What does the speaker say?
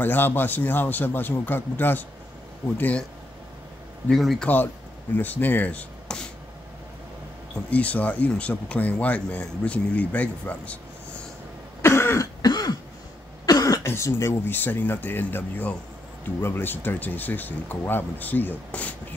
Yahweh Yahweh Well, then you're going to be caught in the snares of Esau, Edom, self-proclaimed white man, rich and elite banking families. And soon they will be setting up the NWO through Revelation 13:16, Corroborate the seal. If you